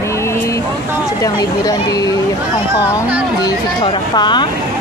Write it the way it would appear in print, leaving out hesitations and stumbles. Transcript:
Ini sedang liburan di Hong Kong, di Victoria Park.